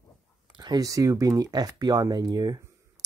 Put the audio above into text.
As you see, you'll be in the FBI menu.